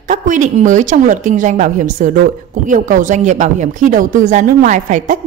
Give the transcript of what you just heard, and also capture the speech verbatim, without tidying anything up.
Các quy định mới trong luật kinh doanh bảo hiểm sửa đổi cũng yêu cầu doanh nghiệp bảo hiểm khi đầu tư ra nước ngoài phải tách.